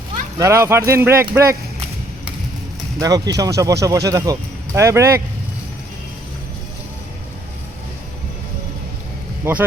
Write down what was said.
দাঁড়াও Fardin, break break. দেখো কি সমস্যা, বসে বসে দেখো। এই ব্রেক, বসো।